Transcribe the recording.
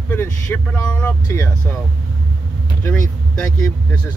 It and ship it on up to you. So, Jimmy, thank you. This is